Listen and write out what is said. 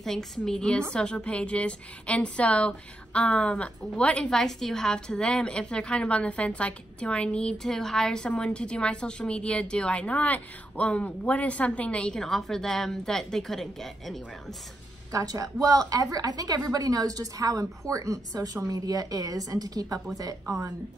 Thinx Media's social pages. And so what advice do you have to them if they're kind of on the fence, like, do I need to hire someone to do my social media? Do I not? What is something that you can offer them that they couldn't get anywhere else? Gotcha. Well, I think everybody knows just how important social media is and to keep up with it on